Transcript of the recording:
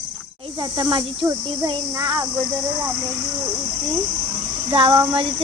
Guys, आता माझी छोटी बहीण ना अगोदरच आलेली होती गावामध्ये.